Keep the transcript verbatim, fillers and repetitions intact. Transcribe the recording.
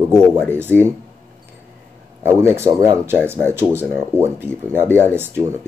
We go over there, see? And we make some wrong choice by choosing our own people. May I be honest with you,